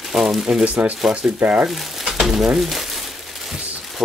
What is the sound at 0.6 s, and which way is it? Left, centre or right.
Speech, right.